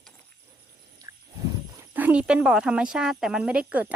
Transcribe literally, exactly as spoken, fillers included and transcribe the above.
ตอนนี้เป็นบ่อธรรมชาติแต่มันไม่ได้เกิด